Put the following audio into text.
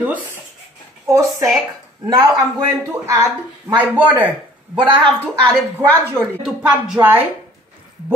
Dous, au sec. Now I'm going to add my butter, but I have to add it gradually to pat dry.